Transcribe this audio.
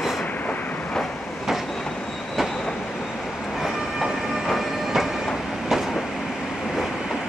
(no speech)